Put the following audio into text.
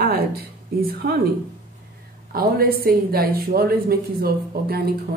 Add is honey. I always say that you should always make use of organic honey.